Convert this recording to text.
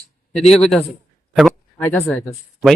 এদিকে কইতাছে। আইতাছে, আইতাছে।